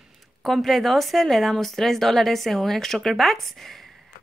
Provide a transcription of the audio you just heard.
Compre 12, le damos $3 en un extra care bucks.